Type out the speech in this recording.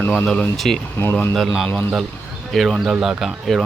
200 నుంచి 300, 400, 700 దాకా.